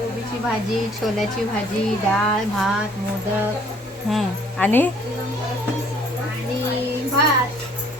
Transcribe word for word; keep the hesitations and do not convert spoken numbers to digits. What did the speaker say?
कोबीची भाजी, छोल्याची भाजी, डाळ, भात, मोदक. हम्म. आणि आणि भात.